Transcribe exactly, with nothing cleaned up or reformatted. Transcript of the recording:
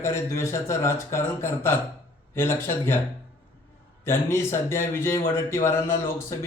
प्रकारे द्वेषाचं राजकारण करतात हे लक्षात घ्या. त्यांनी सध्या विजय वडेट्टीवारांना लोकसभेत.